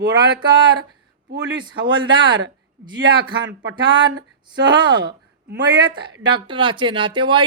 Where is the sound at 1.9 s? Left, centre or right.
Centre.